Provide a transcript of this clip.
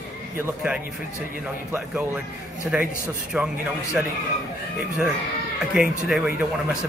You look at it and you think, you know, you've let a goal in. Today they're so strong. You know, we said it was a game today where you don't want to mess